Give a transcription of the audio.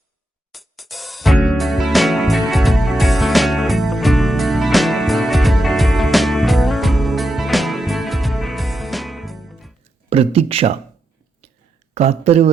प्रतीक्षा. कातर.